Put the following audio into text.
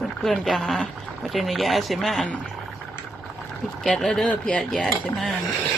เพื่อนๆจ้าประเทศนี้ยายสิมาอัน ปิดแก๊สแล้วเด้อเพียยายสิมา